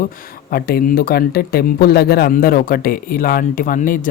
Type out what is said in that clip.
But ఎందుకంటే temple దగ్గర అందరు ఒకటే. ఇలాంటివన్నీ.